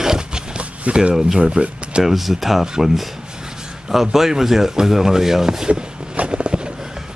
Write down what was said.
What the other ones were, but that was the top ones. Oh, Blaine was one of the ones.